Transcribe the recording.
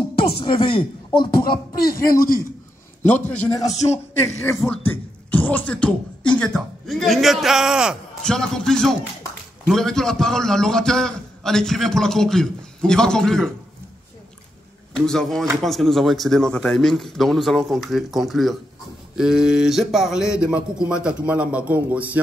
Tous réveillés. On ne pourra plus rien nous dire. Notre génération est révoltée. Trop, c'est trop. Ingeta. Ingeta. Tu as la conclusion. Nous remettons la parole à l'orateur, à l'écrivain pour la conclure. Il va conclure. Je pense que nous avons excédé notre timing, donc nous allons conclure. Et j'ai parlé de Makukuma Tatumala Makongo.